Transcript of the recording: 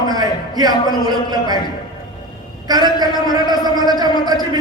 आहे हे आपण ओळखलं पाहिजे, कारण त्यांना मराठा समाजाच्या मताची.